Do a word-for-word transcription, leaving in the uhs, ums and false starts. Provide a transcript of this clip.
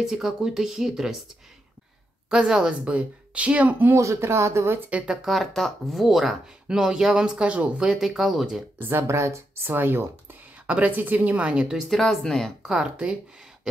Какую-то хитрость. Казалось бы, чем может радовать эта карта вора? Но я вам скажу, в этой колоде забрать свое. Обратите внимание, то есть разные карты.